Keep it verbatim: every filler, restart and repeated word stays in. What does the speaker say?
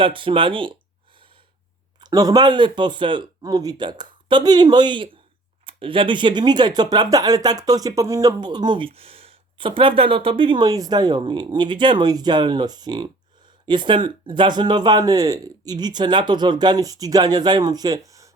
Zatrzymani. Normalny poseł mówi tak. To byli moi, żeby się wymigać, co prawda, ale tak to się powinno mówić. Co prawda, no to byli moi znajomi. Nie wiedziałem o ich działalności. Jestem zażenowany i liczę na to, że organy ścigania zajmą się.